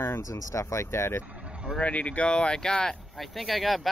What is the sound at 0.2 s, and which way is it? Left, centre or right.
Speech, left.